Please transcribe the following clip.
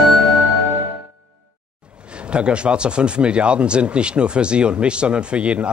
Tag, Herr Schwarzer, 5 Milliarden sind nicht nur für Sie und mich, sondern für jeden.